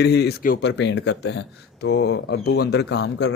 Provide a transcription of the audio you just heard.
ही इसके ऊपर पेंट करते हैं। तो अब्बू अंदर काम कर।